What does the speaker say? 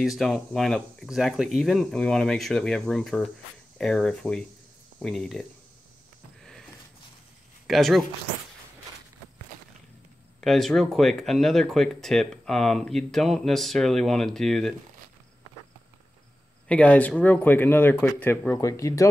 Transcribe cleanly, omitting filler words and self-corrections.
These don't line up exactly even, and we want to make sure that we have room for error if we need it. Guys, real quick, another quick tip. You don't necessarily want to do that. Hey guys, real quick, another quick tip, real quick. You don't